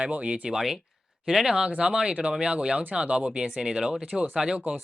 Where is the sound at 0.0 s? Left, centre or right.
Right.